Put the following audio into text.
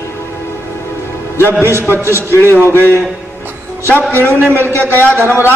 जब 20-25 कीड़े हो गए, सब कीड़ों ने मिलकर कहा, धर्मराज।